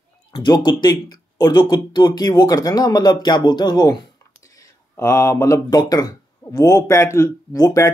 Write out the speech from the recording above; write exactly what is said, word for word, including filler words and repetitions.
जो कुत्ते और जो कुत्तों की वो करते हैं ना, मतलब क्या बोलते हैं उसको, आ, मतलब डॉक्टर, वो पैट वो पैट।